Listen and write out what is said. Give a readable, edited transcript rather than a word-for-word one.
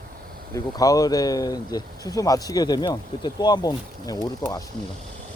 그리고 가을에 이제 추수 마치게 되면 그때 또 한번 오를 것 같습니다.